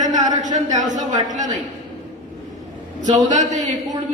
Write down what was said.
आरक्षण द्यावंसं वाटलं नाही. 14 ते 19.